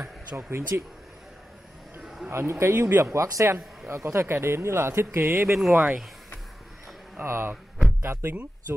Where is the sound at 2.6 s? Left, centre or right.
Right.